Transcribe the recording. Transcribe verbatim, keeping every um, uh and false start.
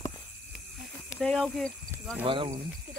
Pegar o quê? O vagalume.